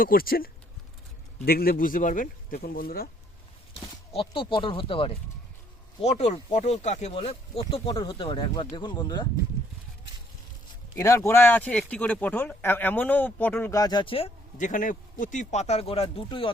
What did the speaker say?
করছেন, দেখলে বুঝতে পারবেন। দেখুন বন্ধুরা, কত পটল হতে পারে। পটল পটল কাকে বলে, কত পটল হতে পারে একবার দেখুন বন্ধুরা। এনার গোড়ায় আছে একটি করে পটল। এমনও পটল গাছ আছে যেখানে প্রতি পাতার গোড়ায় দুটোই।